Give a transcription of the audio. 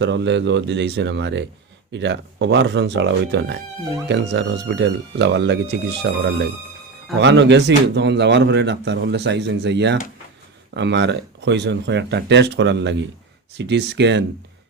হলে দিলেইছেন আমারে, এটা অপারেশন ছাড়া হইতো নাই, ক্যান্সার হসপিটাল যাওয়ার লাগে, চিকিৎসা করার লাগে। ওখানে গেছি, তখন যাওয়ার পরে ডাক্তার হলে চাইছেন, চাইয়া আমার কইছেন কয়েকটা টেস্ট করার লাগে, সিটি স্ক্যান।